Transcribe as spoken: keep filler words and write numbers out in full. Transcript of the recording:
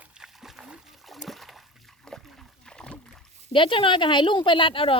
เดี๋ยวจังน้อยก็ให้ลุงไปรัดเอาดอก